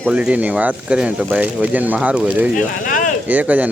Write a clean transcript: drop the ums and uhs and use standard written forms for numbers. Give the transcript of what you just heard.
ક્વોલિટીની વાત કરીએ તો ભાઈ, વજનમાં સારું હોય, જોઈ લો. 1000.